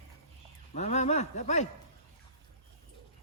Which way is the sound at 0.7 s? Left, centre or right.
Centre.